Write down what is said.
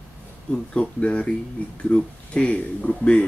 Untuk dari grup C, grup B.